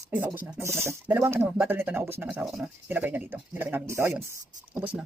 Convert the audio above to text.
Ayun, naubos na. Naubos na siya. Dalawang ano, bottle nito naubos ng asawa ko na. Nilagay niya dito. Nilagay namin dito. Ayun. Ubos na.